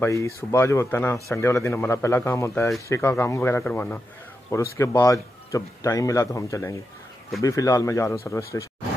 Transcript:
भाई सुबह जो होता है ना, संडे वाले दिन हमारा पहला काम होता है रिक्शे का काम वगैरह करवाना, और उसके बाद जब टाइम मिला तो हम चलेंगे। तो अभी फ़िलहाल मैं जा रहा हूँ सर्विस स्टेशन।